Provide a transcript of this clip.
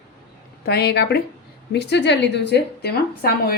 તો અહીંયા એક આપણે મિક્સર જાર લીધું છે, તેમાં સામો.